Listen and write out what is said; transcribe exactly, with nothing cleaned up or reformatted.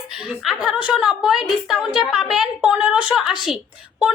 আঠারোশো নব্বই, ডিসকাউন্টে পাবেন পনেরোশো আশি।